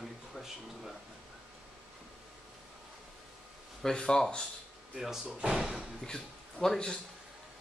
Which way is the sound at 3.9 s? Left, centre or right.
Centre.